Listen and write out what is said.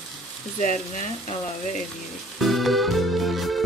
Üzərinə əlavə edirik.